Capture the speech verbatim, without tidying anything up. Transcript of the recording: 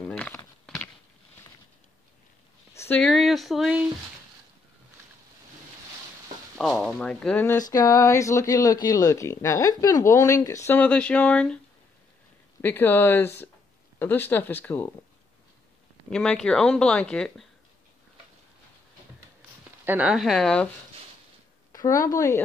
Me. Seriously? Oh my goodness, guys. Looky, looky, looky. Now, I've been wanting some of this yarn because this stuff is cool. You make your own blanket, and I have probably